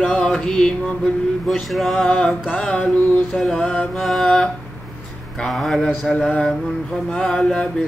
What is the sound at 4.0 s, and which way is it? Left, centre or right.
Mantra, centre.